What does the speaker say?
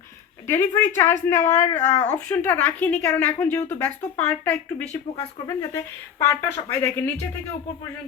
Delivery charge নেওয়ার অপশনটা রাখিনি, কারণ এখন যেহেতু ব্যস্ত, পাড়টা একটু বেশি ফোকাস করবেন যাতে পাড়টা সবাই দেখে, নিচে থেকে উপর পর্যন্ত।